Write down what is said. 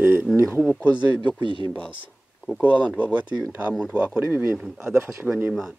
Niho uba ukoze ibyo kuyihimbaza, kuko abantu bavuga ati nta muntu wakora ibi bintu adafashijwe n'Imana.